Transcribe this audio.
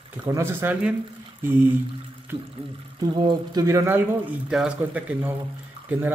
Que conoces a alguien y tuvieron algo y te das cuenta que no era.